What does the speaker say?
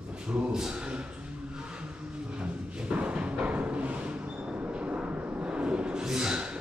Rules.